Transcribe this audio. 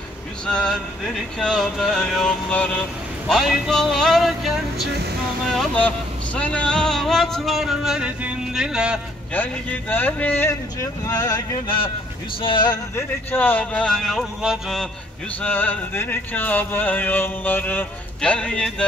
Güzeldir Kabe yolları. Ay doğarken çıktın yola, selavatlar verdin dile. Gel gidelim cümle güle, güzeldir Kabe yolları, güzeldir Kabe yolları. Gel gidelim.